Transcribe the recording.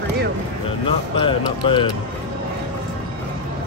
For you. Yeah, not bad, not bad.